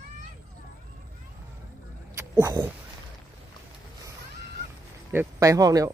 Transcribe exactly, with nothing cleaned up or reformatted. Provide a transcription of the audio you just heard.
โอ้โห เดี๋ยวไปห้องเนี่ย